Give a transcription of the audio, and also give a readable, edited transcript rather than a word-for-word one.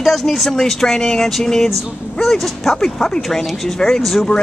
She does need some leash training, and she needs really just puppy training. She's very exuberant.